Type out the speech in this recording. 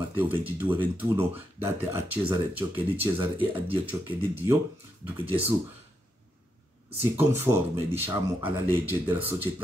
Matteo 22, 21, date a Cesare ciò che è di Cesare e a Dio ciò che è di Dio. Dunque Gesù si conforme, diciamo, alla legge della società.